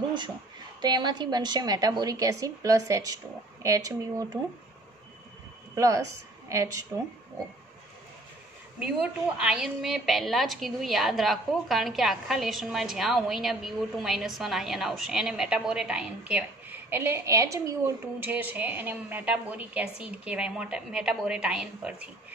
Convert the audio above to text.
છું તો એમાંથી બનશે metaboric acid plus H2O, HBO2 plus H2O. BO2 ion મેં પહેલાં જ કીધું, યાદ રાખો, કારણ કે આખા લેસનમાં જ્યાં હોય ને BO2 -1 ion આવશે, એને મેટાબોરેટ આયન કહેવાય. એટલે HBO2 જે છે એને મેટાબોરિક એસિડ કહેવાય મેટાબોરેટ આયન પરથી.